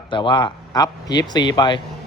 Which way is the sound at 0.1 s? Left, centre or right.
Centre.